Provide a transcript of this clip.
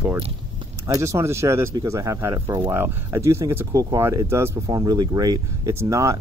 Forward. I just wanted to share this because I have had it for a while. I do think it's a cool quad. It does perform really great. It's not